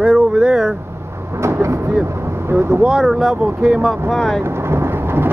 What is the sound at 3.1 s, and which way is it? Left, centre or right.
Speech, centre.